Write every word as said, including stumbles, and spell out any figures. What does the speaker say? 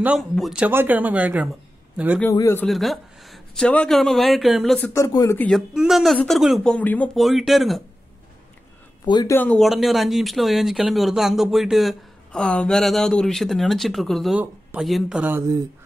செவ்வாய்க்கிழமை வியாழக்கிழமை, நான் ஏற்கனவே வீடியோ சொல்லியிருக்கேன். செவ்வாய்க்கிழமை வியாழக்கிழமையில சித்தர் கோயிலுக்கு எந்தெந்த சித்தர் கோயிலுக்கு போக முடியுமோ போயிட்டே இருங்க. போயிட்டு அங்கே உடனே ஒரு அஞ்சு நிமிஷத்தில் ஏஞ்சி கிளம்பி வர்றதோ, அங்கே போயிட்டு வேறு ஏதாவது ஒரு விஷயத்தை நினச்சிட்டு இருக்கிறதோ பயன் தராது.